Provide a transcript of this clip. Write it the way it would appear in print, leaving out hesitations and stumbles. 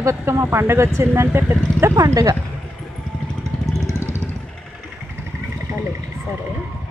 బతుకమ్మ పండుగ వచ్చిందంటే పెద్ద పండుగ. సరే.